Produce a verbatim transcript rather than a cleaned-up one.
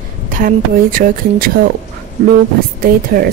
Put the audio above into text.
Temperature control, loop status.